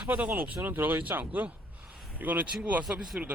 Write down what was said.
차바닥은 옵션은 들어가 있지 않고요. 이거는 친구가 서비스로.